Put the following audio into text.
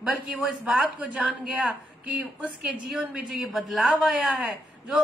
बल्कि वो इस बात को जान गया कि उसके जीवन में जो ये बदलाव आया है, जो